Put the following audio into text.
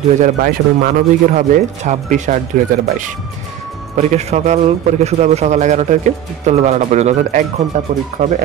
2022 এবং মানবিকের হবে 26/8/2022। পরীক্ষা শুরু হবে সকাল 11টা থেকে বিকাল 12টা পর্যন্ত, অর্থাৎ 1 ঘন্টা পরীক্ষা হবে।